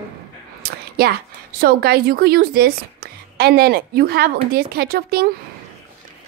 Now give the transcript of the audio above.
Yeah, so guys, you could use this, and then you have this ketchup thing.